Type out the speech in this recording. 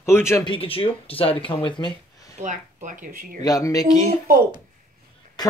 Hawlucha and Pikachu decided to come with me. Black Yoshi here. We got Mickey. Ooh.